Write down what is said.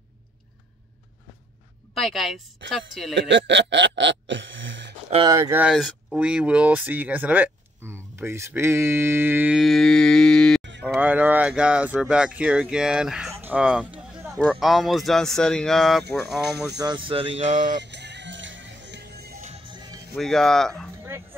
Bye, guys. Talk to you later. All right, guys. We will see you guys in a bit. Peace, peace. All right, guys. We're back here again. We're almost done setting up. We're almost done setting up. We got